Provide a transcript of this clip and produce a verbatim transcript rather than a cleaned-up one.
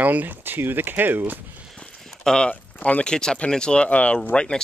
To the cove uh, on the Kitsap Peninsula, uh, right next.